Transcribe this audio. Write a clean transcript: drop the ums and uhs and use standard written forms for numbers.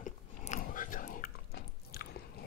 Ce dernier.